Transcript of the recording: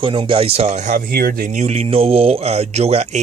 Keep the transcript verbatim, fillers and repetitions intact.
Going on, guys? Uh, I have here the new Lenovo uh, Yoga.